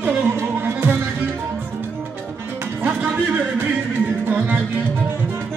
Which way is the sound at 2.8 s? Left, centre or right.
Right.